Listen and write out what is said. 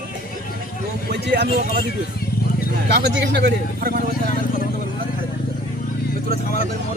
ও বলছে আমি ও কাবা দিতে কাউকে জিজ্ঞেস না করে ফারুক মাস্টার বলছে, আমি কথা বলবো না, ফারুক মাস্টার তোরা ঝামেলা করে।